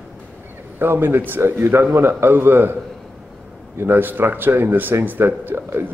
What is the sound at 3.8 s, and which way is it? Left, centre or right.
Speech, right.